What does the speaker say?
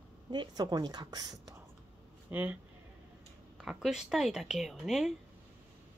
で、そこに隠すと。ね。隠したいだけよね。